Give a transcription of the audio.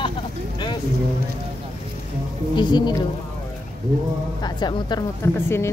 Di sini loh. Tak ajak muter-muter ke sini.